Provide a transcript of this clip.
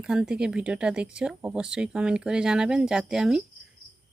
এখান থেকে ভিডিওটা দেখছো অবশ্যই কমেন্ট করে জানাবেন, যাতে আমি।